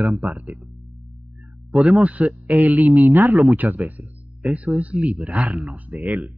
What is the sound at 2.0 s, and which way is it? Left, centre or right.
Speech, right.